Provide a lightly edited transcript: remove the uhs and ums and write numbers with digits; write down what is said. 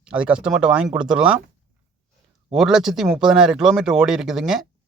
அது கஸ்டமர்கிட்ட வாங்கி கொடுத்துடலாம். 1,30,000 கிலோமீட்டர் ஓடி இருக்குதுங்க.